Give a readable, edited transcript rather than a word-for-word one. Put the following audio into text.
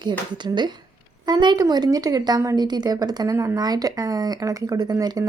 എടുത്തിട്ടുണ്ട്. നന്നായിട്ട് മൊരിഞ്ഞിട്ട് കിട്ടാൻ വേണ്ടിയിട്ട് ഇതേപോലെ തന്നെ നന്നായിട്ട് ഇളക്കി കൊടുക്കുന്നതായിരിക്കും.